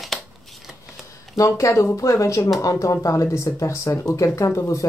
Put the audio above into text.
Dans le cadeau, vous pourrez éventuellement entendre parler de cette personne ou quelqu'un peut vous faire.